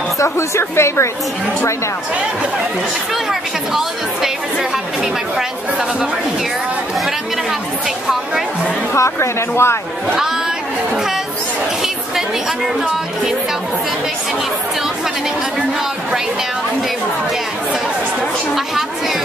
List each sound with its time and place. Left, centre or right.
0.2 s speech: left
3.3 s speech: centre
8.9 s speech: left